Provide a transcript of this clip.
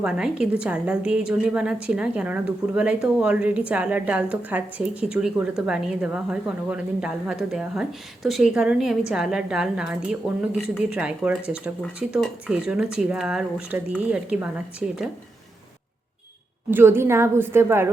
বানাই, কিন্তু চাল ডাল দিয়ে এই জন্যই বানাচ্ছি না, কেননা দুপুরবেলায় তো ও অলরেডি চাল আর ডাল তো খাচ্ছেই, খিচুড়ি করে তো বানিয়ে দেওয়া হয়, কোনো কোনো দিন ডাল ভাতও দেওয়া হয়। তো সেই কারণেই আমি চাল আর ডাল না দিয়ে অন্য কিছু দিয়ে ট্রাই করার চেষ্টা করছি। তো সেই জন্য চিড়া আর ওটসটা দিয়েই আর কি বানাচ্ছি এটা। যদি না বুঝতে পারো।